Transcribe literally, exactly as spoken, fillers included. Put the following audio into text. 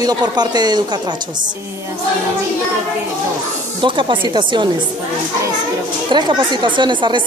Por parte de Educatrachos. Eh, hasta el momento creo que dos. Dos capacitaciones. Tres, creo. Tres capacitaciones ha recibido.